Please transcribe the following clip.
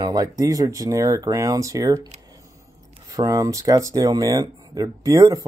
Like these are generic rounds here from Scottsdale Mint. They're beautiful.